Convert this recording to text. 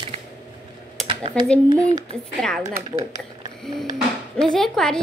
Vai fazer muito estralo na boca. Mas é claro,